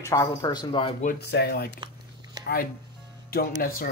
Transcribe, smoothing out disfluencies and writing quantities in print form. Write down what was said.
Chocolate person, but I would say, like, I don't necessarily.